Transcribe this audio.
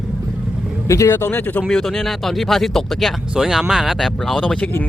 จริงๆตรงเนี้ยจุดชมวิวตรงเนี้ยนะตอนที่พระอาทิตย์ตกตะเกียสวยงามมากนะแต่เราต้องไปเช็คอิน